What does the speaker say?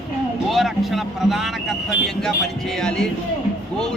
గోరక్షణ ప్రధాన కర్తవ్యంగా పనిచేయాలి. గోవు.